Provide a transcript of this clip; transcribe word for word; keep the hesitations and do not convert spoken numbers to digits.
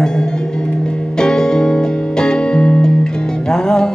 Love.